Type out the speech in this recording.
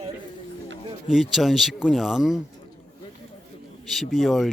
2019년 12월.